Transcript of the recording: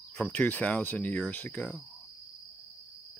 from 2,000 years ago?